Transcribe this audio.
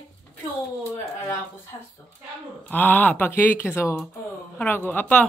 표라고 샀어. 아, 아빠 계획해서 하라고. 아빠.